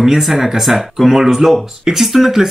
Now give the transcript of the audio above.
Comienzan a cazar, como los lobos. Existe una